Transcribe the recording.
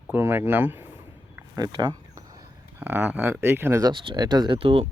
ক্রোম্যাগনাম এটা। আর এইখানে জাস্ট এটা যেহেতু